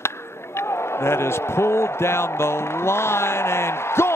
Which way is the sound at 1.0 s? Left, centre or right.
Left.